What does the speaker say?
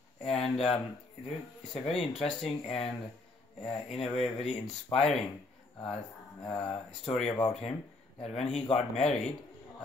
And it's a very interesting and in a way very inspiring story about him, that when he got married,